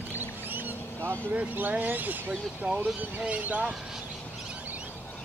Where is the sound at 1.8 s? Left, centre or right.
Right.